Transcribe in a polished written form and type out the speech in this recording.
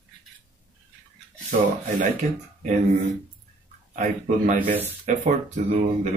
So I like it, and I put my best effort to do the